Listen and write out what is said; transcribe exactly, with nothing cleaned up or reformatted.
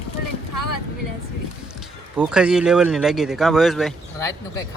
ખોલીને ખાવા જ મળ્યા છે. ભૂખ જ એ લેવલની લાગી હતી કાં ભવેશભાઈ? રાતનું કઈ.